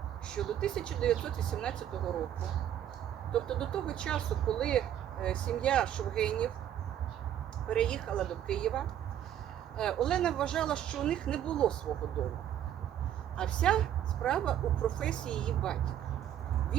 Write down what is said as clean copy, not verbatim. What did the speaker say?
Що до 1918 року, тобто до того часу, коли сім'я Шовгенів переїхала до Києва, Олена вважала, що у них не було свого дому. А вся справа у професії її батька.